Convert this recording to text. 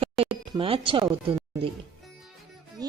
Perfect match అవుతుంది.